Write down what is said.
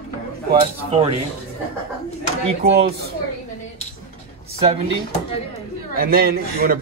Plus 40 equals 70. And then you want to